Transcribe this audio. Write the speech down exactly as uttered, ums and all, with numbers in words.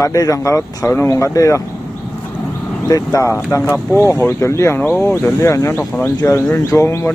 Đây rằng cái thở nó một cái đây rồi đây ta đang gặp bố hồi cho liang nó cho liang nó nó còn chơi nên cho.